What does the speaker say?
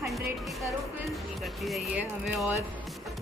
100 के करो, फिर नहीं करती रहिए हमें और।